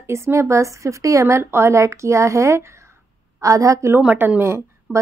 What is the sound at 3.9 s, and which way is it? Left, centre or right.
A woman's voice, right.